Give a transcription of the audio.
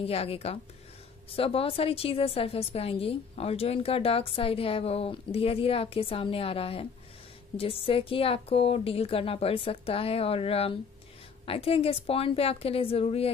आगे का। सो बहुत सारी चीज़ें सरफेस पे आएंगी और जो इनका डार्क साइड है वो धीरे धीरे आपके सामने आ रहा है, जिससे कि आपको डील करना पड़ सकता है। और I think इस पॉइंट पे आपके लिए ज़रूरी है।